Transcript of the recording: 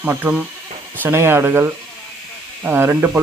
மற்றும் சினையாடுகள், 2 பல்.